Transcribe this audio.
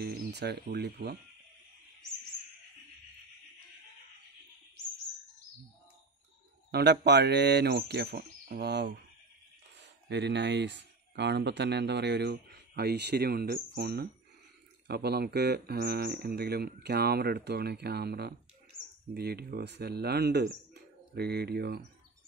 Inside ഉള്ളിൽ പോവാം. നമ്മുടെ പഴയ Nokia phone, wow, very nice. കാണുമ്പോൾ തന്നെ എന്താ പറയുക, ഒരു ഐശ്വര്യമുണ്ട് ഫോണിന്. അപ്പോൾ നമുക്ക് എന്തെങ്കിലും ക്യാമറ എടുത്തു നോക്കണേ, ക്യാമറ, വീഡിയോസ് എല്ലാം ഉണ്ട്, റേഡിയോ.